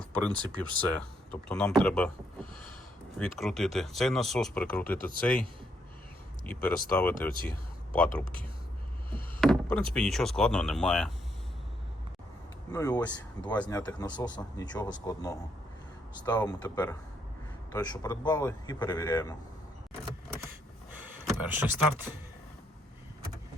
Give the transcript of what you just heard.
В принципі, все. Тобто нам треба відкрутити цей насос, прикрутити цей і переставити оці патрубки. В принципі, нічого складного немає. Ну і ось два знятих насоса, нічого складного. Ставимо тепер той, що придбали, і перевіряємо. Перший старт.